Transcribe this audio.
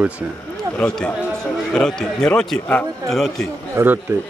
Роти. Роти. Не роти, а роти. Роти.